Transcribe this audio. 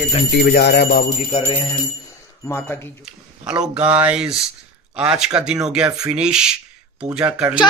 घंटी बजा रहा है, बाबूजी कर रहे हैं माता की। हेलो गाइस, आज का दिन हो गया फिनिश, पूजा कर ली।